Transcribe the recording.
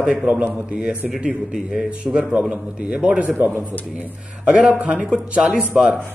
एक प्रॉब्लम होती है, एसिडिटी होती है, शुगर प्रॉब्लम होती है, बहुत ऐसे प्रॉब्लम्स होती हैं। अगर आप खाने को 40 बार